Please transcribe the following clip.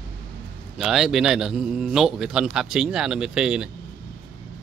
Đấy, bên này là nộ cái thân pháp chính ra là mới phê này.